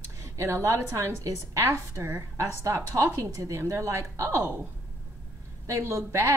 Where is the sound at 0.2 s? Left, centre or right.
Right.